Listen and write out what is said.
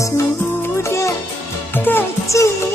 Sudah tak.